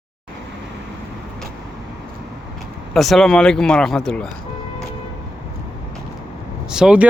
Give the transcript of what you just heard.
আসসালামু আলাইকুম রহমতুল্লাহ। সৌদি।